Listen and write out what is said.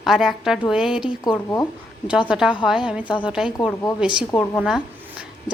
আর একটা ডোয়েরই করব, যতটা হয় আমি ততটাই করব, বেশি করব না।